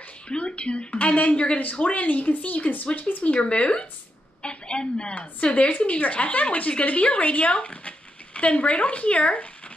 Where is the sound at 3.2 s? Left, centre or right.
Left.